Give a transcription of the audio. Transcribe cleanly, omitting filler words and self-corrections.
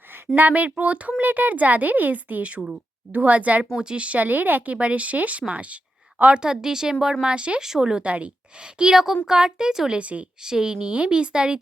নামের প্রথম লেটার যাদের এস দিয়ে শুরু, 2025 সালের একেবারে শেষ মাস অর্থাৎ ডিসেম্বর মাসের 16 তারিখ কীরকম কাটতে চলেছে সেই নিয়ে বিস্তারিত।